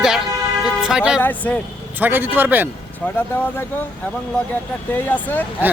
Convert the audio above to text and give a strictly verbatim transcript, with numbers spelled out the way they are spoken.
ছয়টা সেট। ছয়টা দিতে পারবেন? ছয়টা দেওয়া যাবে এবং লগে একটা টেই আছে। হ্যাঁ।